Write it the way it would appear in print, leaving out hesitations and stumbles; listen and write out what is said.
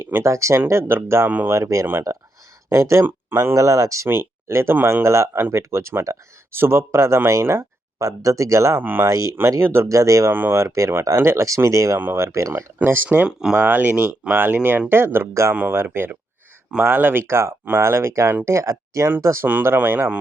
మితాక్షి అంటే దుర్గా అమ్మవారి పేరు అన్నమాట. అయితే మంగళ లక్ష్మి లేదా మంగళ అని పెట్టుకోవచ్చు అన్నమాట. శుభప్రదమైన పద్ధతి గల అమ్మాయి మరియు దుర్గాదేవి అమ్మవారి పేరు అన్నమాట. అంటే లక్ష్మీదేవి అమ్మవారి పేరు అన్నమాట. Next name Malini. Malini అంటే దుర్గా అమ్మవారి పేరు. మాలవిక. మాలవిక అంటే అత్యంత సుందరమైన అమ్మాయి.